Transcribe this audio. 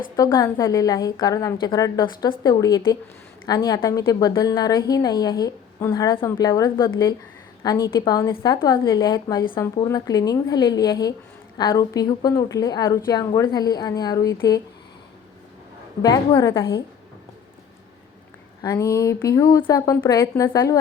जास्त घाण झालेलं आहे, कारण आमच्या घरात डस्टच तेवढी येते. आणि आता मी ते बदलणारही नाही आहे, उन्हाळा संपल्यावरच बदलेल. आणि इथे 6:45 वाजलेले आहेत. माझी संपूर्ण क्लिनिंग झालेली आहे. आरू पिहू पण उठले, आरूची आंघोळ झाली आणि आरू इथे बॅग भरत आहे आणि पिहूचा पण प्रयत्न चालू.